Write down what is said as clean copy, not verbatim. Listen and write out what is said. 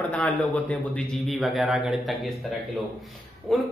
प्रधान लोग होते हैं, बुद्धिजीवी वगैरह, गणितज्ञ, इस तरह के लोग।